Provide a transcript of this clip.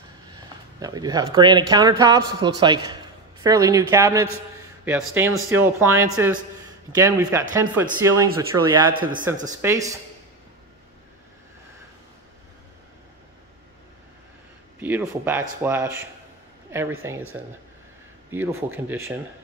Now we do have granite countertops. It looks like fairly new cabinets. We have stainless steel appliances. Again, we've got 10-foot ceilings, which really add to the sense of space. Beautiful backsplash. Everything is in beautiful condition.